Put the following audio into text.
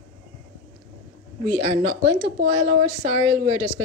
We are not going to boil our sorrel, we're just going